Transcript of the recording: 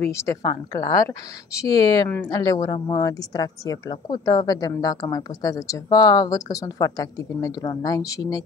Lui Ștefan Clar și le urăm distracție plăcută, vedem dacă mai postează ceva, văd că sunt foarte activi în mediul online și ne